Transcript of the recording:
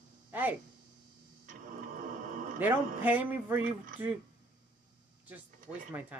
Hey! They don't pay me for you to just waste my time.